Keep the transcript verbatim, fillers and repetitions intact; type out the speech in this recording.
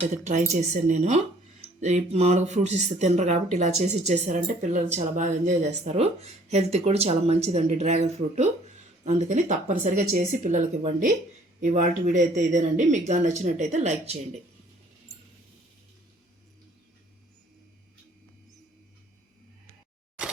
అయితే ట్రై చేశాను నేను. మామూలుగా ఫ్రూట్స్ ఇస్తే తినరు కాబట్టి ఇలా చేసి ఇచ్చేసారంటే పిల్లలు చాలా బాగా ఎంజాయ్ చేస్తారు. హెల్త్ కూడా చాలా మంచిదండి డ్రాగన్ ఫ్రూట్. అందుకని తప్పనిసరిగా చేసి పిల్లలకి ఇవ్వండి. ఇవాళ వీడియో అయితే ఇదేనండి. మీకు కానీ నచ్చినట్టయితే లైక్ చేయండి.